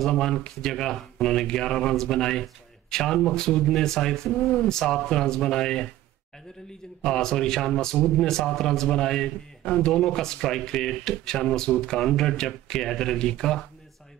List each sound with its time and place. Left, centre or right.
0.0 s a man's voice: centre
7.1 s a man's voice: centre